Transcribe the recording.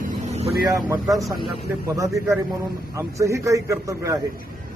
पण या मतदारसंघातले पदाधिकारी म्हणून आमचंही काही कर्तव्य आहे.